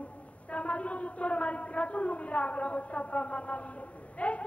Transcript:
Stamattina 'o dottore m'ha ditto ca solo nu miracolo pò salvà a mamma mia. E